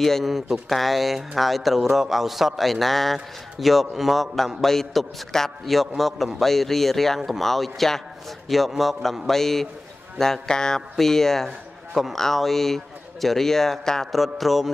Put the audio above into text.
ញពូកែហើយត្រូវរកឱសថឯណាយកមកដើម្បីទប់ស្កាត់យកមកដើម្បីរារាំងកុំឲ្យចាស់យកមកដើម្បីការពារកុំឲ្យជរាការទ្រុឌទ្រោម។